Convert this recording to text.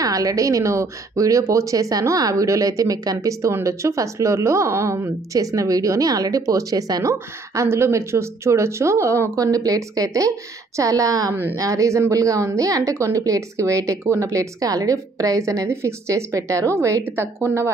Already నేను video post చేశాను. ఆ వీడియోలో అయితే మీకు కనిపిస్తూ ఉండొచ్చు. ఫస్ట్ ఫ్లోర్లో చేసిన వీడియోని ఆల్రెడీ పోస్ట్ చేశాను. అందులో మీరు చూడొచ్చు. కొన్ని ప్లేట్స్కి అయితే చాలా రీజనబుల్గా ఉంది. అంటే కొన్ని ప్లేట్స్కి వెయిట్ ఎక్కువ ఉన్న ప్లేట్స్కి ఆల్రెడీ ప్రైస్ అనేది ఫిక్స్ చేసి పెట్టారు. వెయిట్ తక్కువ ఉన్న